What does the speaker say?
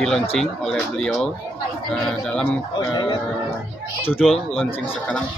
Di launching oleh beliau dalam judul launching sekarang.